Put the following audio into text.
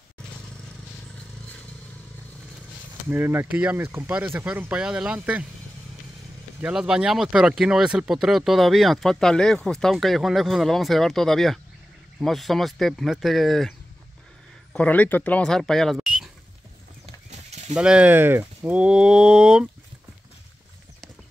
Miren, aquí ya mis compadres se fueron para allá adelante. Ya las bañamos, pero aquí no es el potrero todavía. Falta lejos, está un callejón lejos donde la vamos a llevar todavía. Nomás usamos este corralito, te la vamos a dar para allá las. Dale.